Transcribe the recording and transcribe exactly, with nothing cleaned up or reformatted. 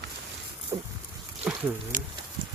อื้อหือ